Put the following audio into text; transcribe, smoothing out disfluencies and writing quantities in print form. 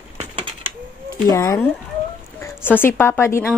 Yan. So, si Papa din ang